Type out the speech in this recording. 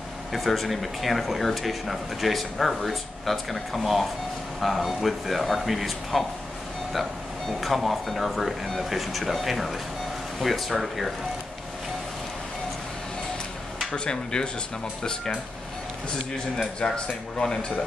If there's any mechanical irritation of adjacent nerve roots, that's going to come off with the Archimedes pump that will come off the nerve root, and the patient should have pain relief. We'll get started here. First thing I'm going to do is just numb up the skin. This is using the exact same, we're going into the